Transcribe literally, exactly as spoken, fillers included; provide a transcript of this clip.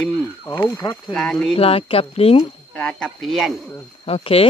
Oh, ปลานิล ปลา capelin. ปลาตะเพียน Ok.